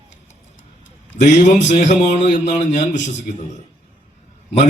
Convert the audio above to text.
ദൈവം സ്നേഹമാണ് എന്നാണ് ഞാൻ വിശ്വസിക്കുന്നത്.